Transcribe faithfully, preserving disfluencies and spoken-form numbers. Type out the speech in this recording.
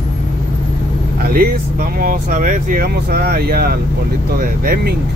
Alice, vamos a ver si llegamos allá al pueblito de Deming.